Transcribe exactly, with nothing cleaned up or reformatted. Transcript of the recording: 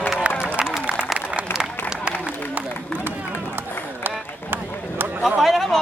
ต่อไปนะครับผม